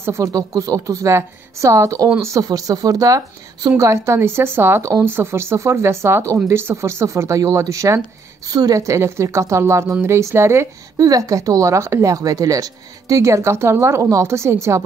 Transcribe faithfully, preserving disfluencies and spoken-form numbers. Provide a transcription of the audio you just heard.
sıfır doqquz otuz və saat on sıfır sıfırda, Sumqayıtdan isə saat on sıfır sıfır və saat on bir sıfır sıfırda yola düşən sürət elektrik qatarlarının reysləri müvəqqəti olaraq ləğv edilir. Digər qatarlar on altı sentyabr.